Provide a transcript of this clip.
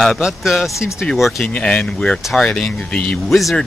But seems to be working, and we're targeting the Wizard.